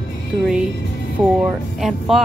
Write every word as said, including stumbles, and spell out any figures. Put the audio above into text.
three, four, and five.